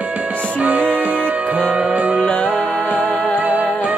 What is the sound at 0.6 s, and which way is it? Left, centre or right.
Music, right.